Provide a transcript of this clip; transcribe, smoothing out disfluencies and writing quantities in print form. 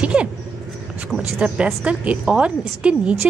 ठीक है, इसको अच्छी तरह प्रेस करके और इसके नीचे।